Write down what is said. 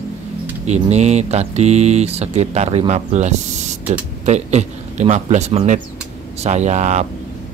Ini tadi sekitar 15 detik, 15 menit saya.